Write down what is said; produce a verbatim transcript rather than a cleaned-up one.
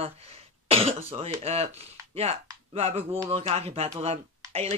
Sorry, uh, ja, we hebben gewoon elkaar gebatteld en eigenlijk.